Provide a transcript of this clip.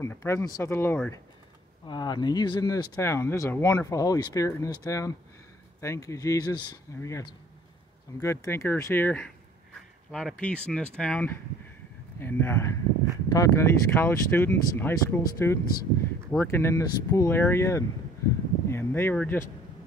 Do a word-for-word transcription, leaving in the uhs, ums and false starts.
From the presence of the Lord. Uh, and He's in this town. There's a wonderful Holy Spirit in this town. Thank you, Jesus. And we got some good thinkers here. A lot of peace in this town. And uh, talking to these college students and high school students working in this pool area, and, and they were just